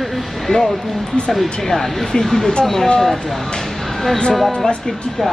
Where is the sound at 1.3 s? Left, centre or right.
Centre.